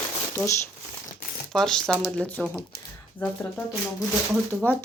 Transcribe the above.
Тож фарш саме для цього. Завтра тато нам буде готувати.